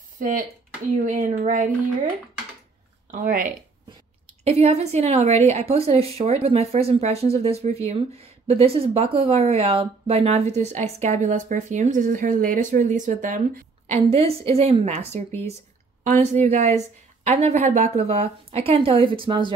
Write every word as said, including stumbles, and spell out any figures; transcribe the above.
Fit you in right here. All right. If you haven't seen it already, I posted a short with my first impressions of this perfume, but this is Baklava Royale by Navitus X Gabulas Perfumes. This is her latest release with them, and this is a masterpiece. Honestly, you guys, I've never had baklava. I can't tell you if it smells